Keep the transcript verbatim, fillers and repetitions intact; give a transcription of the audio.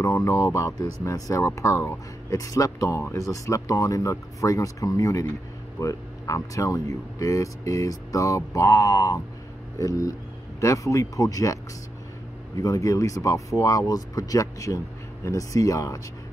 Don't know about this Mancera Pearl. It's slept on. It's a slept on in the fragrance community. But I'm telling you, this is the bomb. It definitely projects. You're gonna get at least about four hours projection in the sillage.